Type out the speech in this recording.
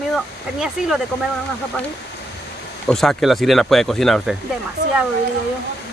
Tenía siglos de comer una sopa así. O sea que la sirena puede cocinar usted. Demasiado, diría yo.